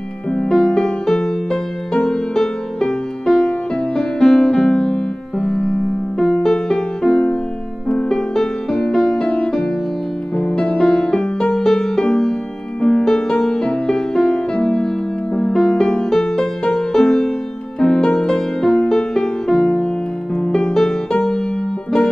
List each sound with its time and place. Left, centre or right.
0.3 s music: centre